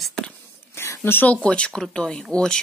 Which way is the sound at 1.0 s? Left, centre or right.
Left.